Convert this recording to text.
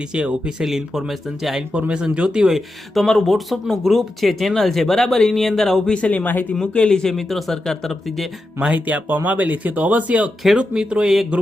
છે, official information છે. આ ઇન્ફોર્મેશન જોતી હોય તો અમારું વોટ્સઅપનું ગ્રુપ છે, ચેનલ છે, બરાબર? એની અંદર આ ઓફિશિયલી માહિતી મૂકેલી છે મિત્રો, સરકાર તરફથી જે માહિતી આપવામાં આવેલી છે. તો અવશ્ય ખેડૂત મિત્રોએ એ ગ્રુપ.